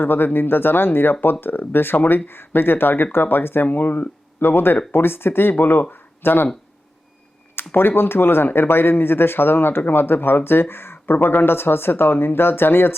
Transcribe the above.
সন্ত্রাসবাদের নিন্দা জানান, নিরাপদ বেসামরিক ব্যক্তিদের টার্গেট করা পাকিস্তানের মূল্যবোধের পরিস্থিতি বলেও জানান, পরিপন্থী বলে জানান। এর বাইরে নিজেদের সাজানো নাটকের মাধ্যমে ভারত যে প্রোপাগান্ডা ছড়াচ্ছে তাও নিন্দা জানিয়েছে।